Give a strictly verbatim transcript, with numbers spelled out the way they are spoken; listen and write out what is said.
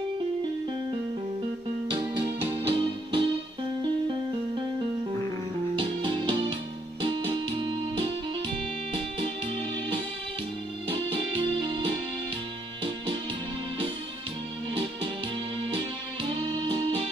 (no speech)